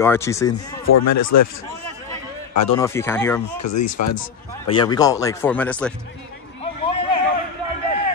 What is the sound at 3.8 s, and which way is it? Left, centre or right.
Speech, left.